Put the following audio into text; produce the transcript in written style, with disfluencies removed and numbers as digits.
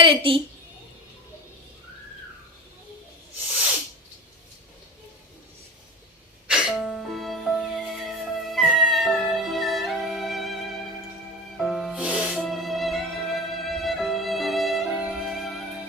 एती।